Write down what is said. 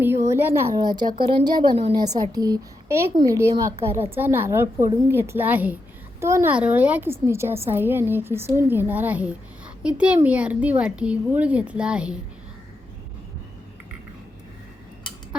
मी ओल्या नारळाच्या करंज्या बनवण्यासाठी एक मीडियम आकाराचा नारळ फोडून घेतला आहे. तो नारळ या किसणीच्या साहाय्याने किसून घेणार आहे. इथे मी अर्धी वाटी गूळ घेतला आहे.